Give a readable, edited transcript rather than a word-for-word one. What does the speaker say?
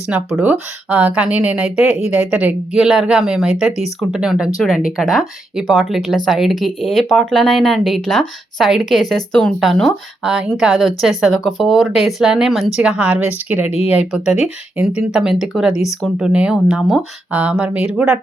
చేసినప్పుడు. కానీ నేనైతే ఇదైతే రెగ్యులర్గా మేమైతే తీసుకుంటూనే ఉంటాం. చూడండి ఇక్కడ ఈ పాట్లు ఇట్లా సైడ్కి ఏ పాట్లోనైనా అండి ఇట్లా సైడ్కి ఏసేస్తూ ఉంటాను. ఇంకా అది వచ్చేస్తది. ఒక 4 డేస్లోనే మంచిగా హార్వెస్ట్కి రెడీ అయిపోతది. ఇంతింత మెంతికూర తీసుకుంటూనే ఉన్నాము. మరి మీరు కూడా.